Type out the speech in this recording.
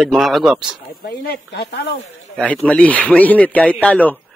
Mga kagwaps. Kahit mainit, kahit talo. Kahit mali, mainit, kahit talo.